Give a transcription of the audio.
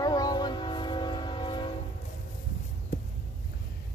We're rolling.